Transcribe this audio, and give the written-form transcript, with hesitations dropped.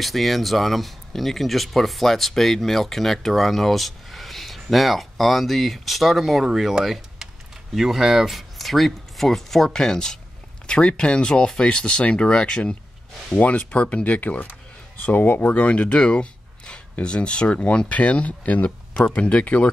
The ends on them, and you can just put a flat spade male connector on those. Now, on the starter motor relay, you have four pins. Three pins all face the same direction. One is perpendicular. So what we're going to do is insert one pin in the perpendicular.